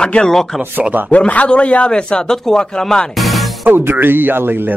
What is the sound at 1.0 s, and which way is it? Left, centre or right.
Speech, left.